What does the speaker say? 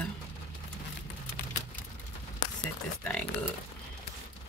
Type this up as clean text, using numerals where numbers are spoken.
Set this thing up.